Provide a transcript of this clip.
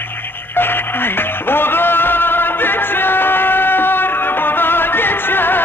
Hayır. Bu da geçer, bu da geçer.